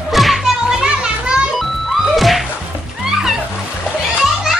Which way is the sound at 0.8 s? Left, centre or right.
Centre.